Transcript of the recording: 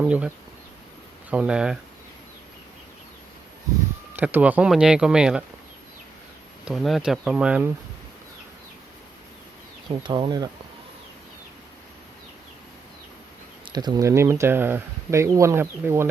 อยู่ครับ เขาหนา แต่ตั๋วคงบ่ใหญ่กว่าแม่ละ ตั๋วน่าจะประมาณถุงทองนี่ละ แต่ถุงเงินนี่มันจะได้อ้วนครับ ได้อ้วน